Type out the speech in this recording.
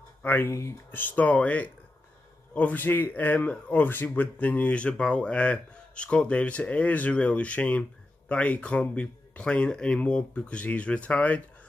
I start it. Obviously with the news about Scott Davis, it is a real shame that he can't be playing anymore because he's retired.